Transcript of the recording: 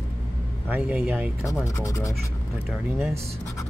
Ay, ay, ay. Come on, Gold Rush. The dirtiness.